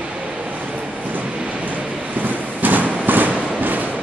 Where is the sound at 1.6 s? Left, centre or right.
Right.